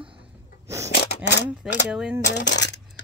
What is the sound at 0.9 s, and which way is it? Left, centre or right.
Speech, left.